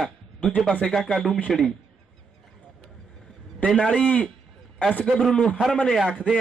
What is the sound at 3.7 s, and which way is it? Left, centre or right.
Speech, centre.